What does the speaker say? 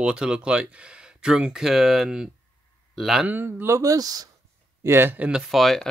Water look like drunken landlubbers? Yeah, in the fight.